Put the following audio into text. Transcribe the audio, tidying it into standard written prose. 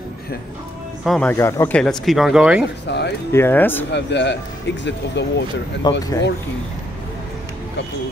Oh my God. Okay, let's keep on going. Other side, Yes. You have the exit of the water and was working a couple.